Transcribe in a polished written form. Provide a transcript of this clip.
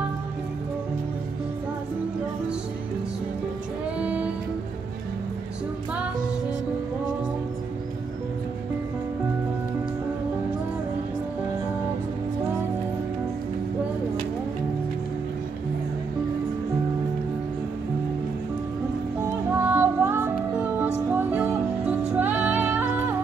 But you don't seem to care too much anymore. Oh, where it will all, when it will all end. When all I wanted was for you to try.